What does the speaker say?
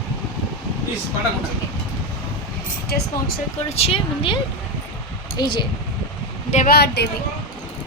এটা স্পন্সর করেছে আমাদের এই যে দেবা আর দেবী।